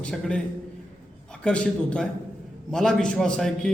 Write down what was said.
पक्षाकडे आकर्षित होत आहे. मला विश्वास आहे की.